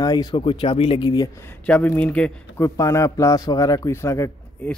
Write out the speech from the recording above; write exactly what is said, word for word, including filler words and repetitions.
ना ही इसको कोई चाबी लगी हुई है। चाबी मीन के कोई पाना प्लास वगैरह कोई इस तरह का।